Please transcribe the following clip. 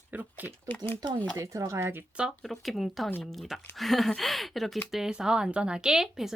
이렇게 또 뭉텅이들 들어가야겠죠? 이렇게 뭉텅이입니다. 이렇게 또 해서 안전하게 배송.